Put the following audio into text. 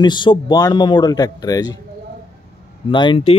1992 model tractor है जी, 19।